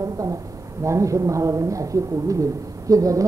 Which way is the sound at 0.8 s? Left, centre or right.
Right.